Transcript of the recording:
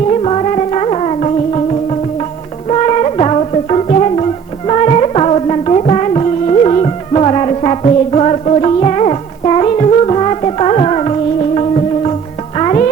মরার নানি, মরার গাঁত চুলকেনি, মরার পাওত নামতে পানি, মরার সাথে ঘর করিয়া সারিনু ভাত পানি। আরে।